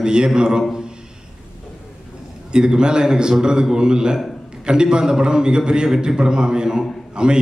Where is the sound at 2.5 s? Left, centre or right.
Right.